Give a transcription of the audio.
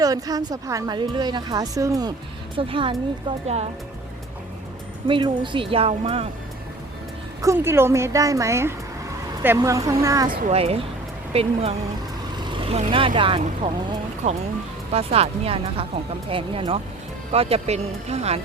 ดินข้ามสะพานมาเรื่อยๆนะคะ ซึ่งสะพานนี้ก็จะ ไม่รู้สิยาวมาก ครึ่งกิโลเมตรได้ไหม แต่เมืองข้างหน้าสวยเป็นเมืองหน้าด่านของปราสาทเนี่ยนะคะ ของกำแพงเนี่ยเนาะก็จะเป็นทหาร